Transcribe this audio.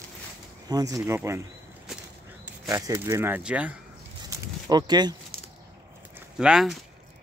Mwen si n konprann. Sa se grenadya. Ok. La.